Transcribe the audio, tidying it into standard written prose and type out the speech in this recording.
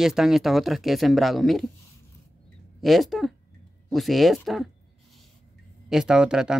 Ahí están estas otras que he sembrado, miren. Esta, puse esta, esta otra también.